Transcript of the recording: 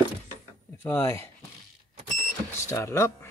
If I start it up.